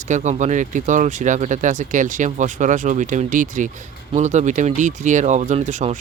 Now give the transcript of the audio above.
Care কোম্পানির একটি তরল সিরাপ। এটাতে আছে ক্যালসিয়াম, ফসফরাস ও ভিটামিন D3। মূলত ভিটামিন D3 এর অবজনিত সমস্যা।